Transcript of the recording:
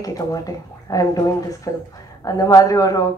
கேட்க மாட்டேன், I am doing this film. அந்த மாதிரி ஒரு.